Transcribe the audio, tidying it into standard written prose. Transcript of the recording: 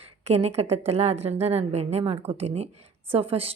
ಕೆನೆ ಕಟ್ಟುತ್ತಲ್ಲ, ಅದರಿಂದ ನಾನು ಬೆಣ್ಣೆ ಮಾಡ್ಕೋತೀನಿ. So first.